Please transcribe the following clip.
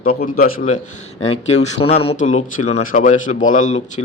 তখন তো আসলে কেউ শোনার মতো লোক ছিল না, সবাই আসলে বলার লোক ছিল।